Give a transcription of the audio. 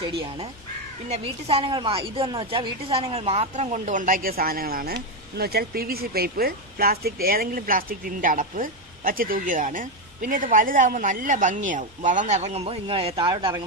ചെടിയാണ്. പിന്നെ വീട്ടു സാധനങ്ങൾ ഇതെന്ന് വെച്ചാൽ വീട്ടു സാധനങ്ങൾ മാത്രം കൊണ്ട് ഉണ്ടാക്കിയ സാധനങ്ങളാണ്. എന്ന് വെച്ചാൽ PVC pipe, plastic, ഏതെങ്കിലും പ്ലാസ്റ്റിക് ടിന്നിന്റെ അടപ്പ് വച്ച് തൂക്കിയതാണ്. പിന്നെ ഇത് വലുതാകുമ്പോൾ നല്ല ഭംഗിയാവും. വളർന്നിറങ്ങുമ്പോൾ ഇങ്ങനെ താഴോട്ട് ഇറങ്ങുമ്പോൾ.